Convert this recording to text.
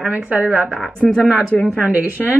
I'm excited about that. Since I'm not doing foundation,